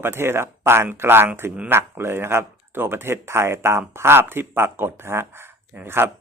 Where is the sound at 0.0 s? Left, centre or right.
Right.